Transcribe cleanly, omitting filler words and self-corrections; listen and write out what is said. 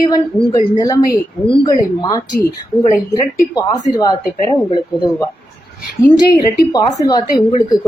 தேவன் உங்கள் நிலைமையை உங்களை மாற்றி உங்களை இரட்டிப்பு ஆசீர்வாதத்தை பெற உங்களுக்கு உதவுவார். இன்றைய இரட்டிப்பு ஆசீர்வாதத்தை உங்களுக்கு.